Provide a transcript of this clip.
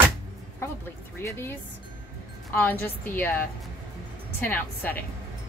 probably 3 of these on just the 10-ounce setting.